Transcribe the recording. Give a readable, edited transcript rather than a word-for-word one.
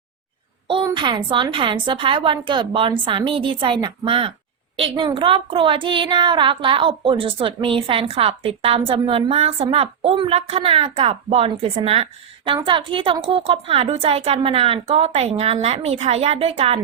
อุ้มแผนซ้อนแผนเซอร์ไพรส์วันเกิดบอลสามีดีใจหนักมาก อีกหนึ่งครอบครัวที่น่ารักและอบอุ่นสุดๆ มีแฟนคลับติดตามจำนวนมากสำหรับอุ้มลักขณากับบอลกฤษณะ หลังจากที่ทั้งคู่คบหาดูใจกันมานานก็แต่งงานและมีทายาทด้วยกัน